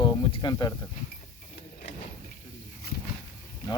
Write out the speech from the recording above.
ಮುಚ್ಕೊಂತ ಇರ್ತದೆ.